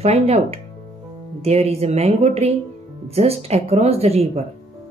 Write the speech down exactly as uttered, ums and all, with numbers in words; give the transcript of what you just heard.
Find out. There is a mango tree just across the river.